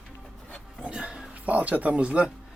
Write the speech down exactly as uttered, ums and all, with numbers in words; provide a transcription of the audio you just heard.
Falçatamızla.